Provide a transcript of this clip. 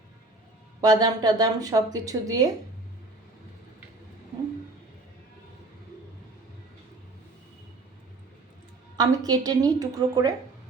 বাদাম টাদাম সব কিছু দিয়ে। আমি কেটে নিই টুকরো করে।